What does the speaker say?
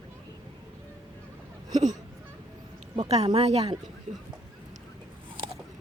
บ่กล้ามาย่าน